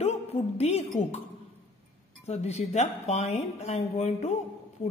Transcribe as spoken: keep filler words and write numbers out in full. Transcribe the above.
To put the hook. So this is the point I am going to put.